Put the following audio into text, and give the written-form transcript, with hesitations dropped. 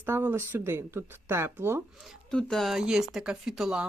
Ставила сюди. Тут тепло, тут є така фітолампа.